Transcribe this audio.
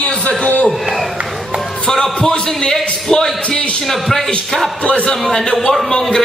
Years ago for opposing the exploitation of British capitalism and the warmongering.